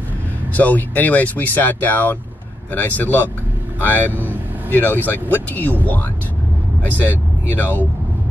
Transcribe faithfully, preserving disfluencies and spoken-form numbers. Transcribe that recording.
So anyways, we sat down and I said, look, I'm, you know, he's like, what do you want? I said, you know,